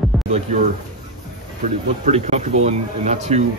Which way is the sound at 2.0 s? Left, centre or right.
Centre.